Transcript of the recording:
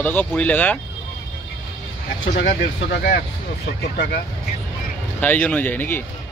কত গো পুরি লেখা? 100 টাকা, 150 টাকা, 170 টাকা। সাইজ অনুযায়ী নাকি?